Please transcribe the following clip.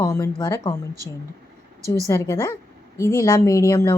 Comment ద్వారా comment చేయండి. చూసారు కదా, ఇది ఇలా మీడియంలో.